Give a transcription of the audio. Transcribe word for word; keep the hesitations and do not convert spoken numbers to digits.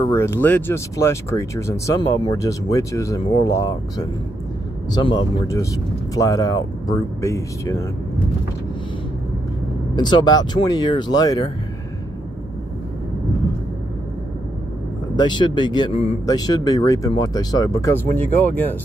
Religious flesh creatures, and some of them were just witches and warlocks, and some of them were just flat out brute beasts, you know. And so about twenty years later, they should be getting, they should be reaping what they sow, because when you go against